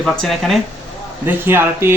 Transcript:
পাচ্ছেন এখানে। দেখি আরেকটি।